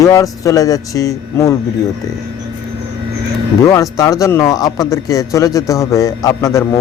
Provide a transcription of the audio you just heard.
Viewers, চলে যাচ্ছি মূল ভিডিওতে। ভিউয়ার্স, তার জন্য আপনাদেরকে চলে যেতে হবে আপনাদের।